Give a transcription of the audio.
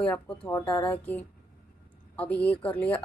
आपको थॉट आ रहा है कि अभी ये कर लिया।